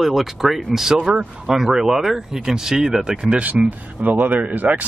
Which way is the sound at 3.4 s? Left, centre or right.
Right.